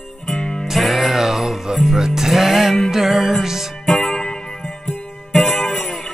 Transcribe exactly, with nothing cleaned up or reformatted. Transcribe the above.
Tell the pretenders.